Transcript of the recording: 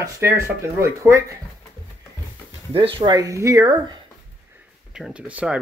Downstairs, something really quick. This right here, turn to the side.